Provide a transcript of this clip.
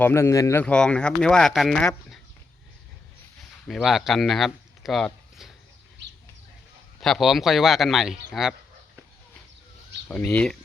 ร้อมเรื่องเงินเรื่องทองนะครับ ไม่ว่ากันนะครับ ไม่ว่ากันนะครับ ก็ ถ้าพร้อมค่อยว่ากันใหม่นะครับ ตอนนี้